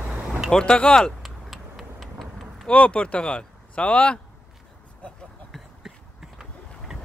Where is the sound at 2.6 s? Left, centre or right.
Left.